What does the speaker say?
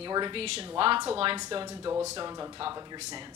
The Ordovician, lots of limestones and dolostones on top of your sandstones.